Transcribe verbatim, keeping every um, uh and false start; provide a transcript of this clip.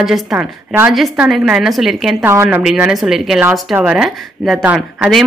ராஜஸ்தான். ராஜஸ்தானுக்கு நான் என்ன சொல்லியிருக்கேன்? தான் அப்படின்னு தானே சொல்லியிருக்கேன். லாஸ்ட்டாக வர இந்த தான். அதே.